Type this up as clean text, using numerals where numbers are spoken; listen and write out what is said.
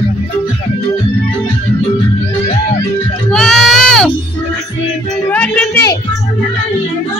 Wow! Prakriti.